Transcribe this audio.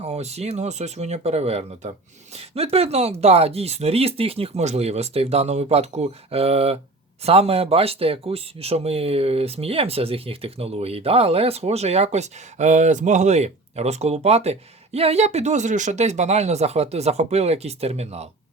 Ось Інгус, ось воно перевернута. Ну, відповідно, да, дійсно, ріст їхніх можливостей в даному випадку. Саме, бачите, якусь, що ми сміємося з їхніх технологій, да, але, схоже, якось змогли розколупати. Я підозрюю, що десь банально захопили якийсь термінал.